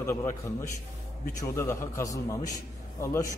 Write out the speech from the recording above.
Da bırakılmış, birçoğu da daha kazılmamış. Allah.